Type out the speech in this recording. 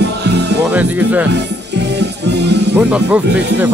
Wurde diese 150.